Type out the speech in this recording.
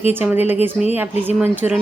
याच्यामध्ये लगेच मी आपली जी मंचुरियन.